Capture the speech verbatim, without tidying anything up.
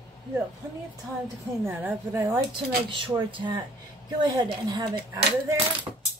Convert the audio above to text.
You got plenty of time to clean that up, but I like to make sure to go ahead and have it out of there.